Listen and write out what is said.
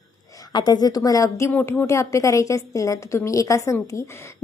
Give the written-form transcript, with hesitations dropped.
आता जर तुम्हाला अगदी मोठे मोठे आप्पे करायचे असतील ना, तर तुम्ही एका संगती.